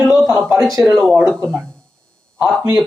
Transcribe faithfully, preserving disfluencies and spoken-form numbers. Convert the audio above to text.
తన పరిచర్యలో వాడుకున్నాడు. ఆత్మీయ.